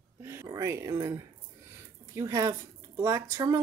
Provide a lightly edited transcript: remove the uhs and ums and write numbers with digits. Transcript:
All right, and then if you have black tourmaline,